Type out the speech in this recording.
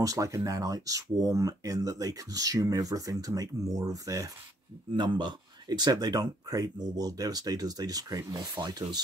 Almost like a nanite swarm in that they consume everything to make more of their number. Except they don't create more World Devastators, they just create more fighters.